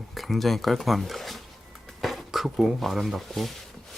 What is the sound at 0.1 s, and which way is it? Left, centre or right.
Speech, centre.